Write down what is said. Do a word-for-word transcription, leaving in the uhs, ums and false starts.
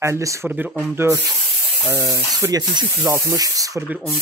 əlli sıfır bir on dörd, sıfır yetmiş üç yüz altmış sıfır bir on dörd.